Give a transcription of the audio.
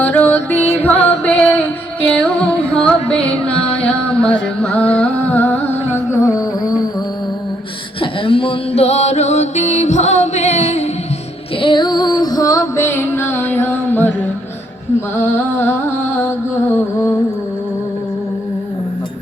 দরদি ভবে কেউ হবে না আমার মা গো, এমন দরদি ভবে কেউ হবে না আমার মা গো।